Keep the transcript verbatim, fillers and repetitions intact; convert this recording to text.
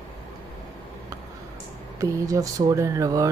Page of Sword in reverse.